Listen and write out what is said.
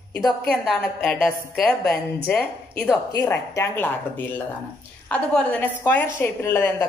ഇതൊക്കെ എന്താണ്? Desk, bench, ഇതൊക്കെ റെക്റ്റാങ്കിൾ ആകൃതിയിലുള്ളതാണ്. അതുപോലെ തന്നെ സ്ക്വയർ ഷേപ്പിലുള്ളത്.